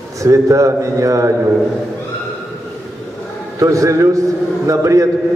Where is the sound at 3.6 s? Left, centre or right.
Right.